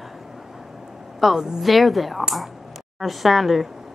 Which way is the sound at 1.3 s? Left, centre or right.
Right.